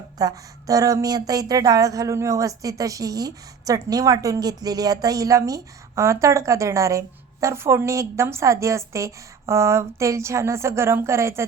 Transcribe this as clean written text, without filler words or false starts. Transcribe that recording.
शकता. तर मी आता इथे डाळ घालून व्यवस्थित अशी ही चटणी वाटून घेतलेली आहे. आता हिला मी तडका देणार आहे. तर फोडणी एकदम साधी असते. तेल छान असं गरम करायचं.